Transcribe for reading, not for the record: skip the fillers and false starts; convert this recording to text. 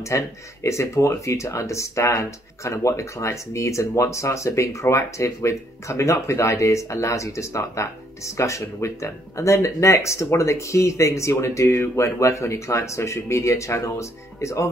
It's important for you to understand kind of what the client's needs and wants are. So being proactive with coming up with ideas allows you to start that discussion with them. And then next, one of the key things you want to do when working on your client's social media channels is